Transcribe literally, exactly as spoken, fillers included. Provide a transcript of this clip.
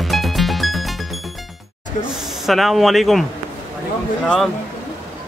अस्सलाम वालेकुम।